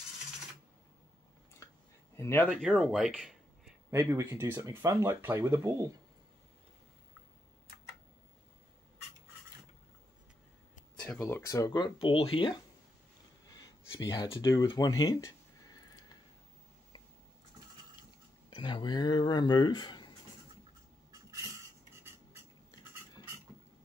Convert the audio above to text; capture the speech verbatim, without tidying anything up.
And now that you're awake, maybe we can do something fun like play with a ball. Let's have a look. So I've got a ball here. It's gonna be hard to do with one hand. And now wherever I move,